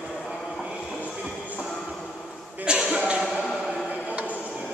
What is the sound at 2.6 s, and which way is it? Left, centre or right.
Cough, centre.